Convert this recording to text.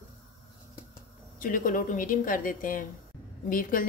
चूल्हे को लो to medium कर देते हैं। बीफ गलने।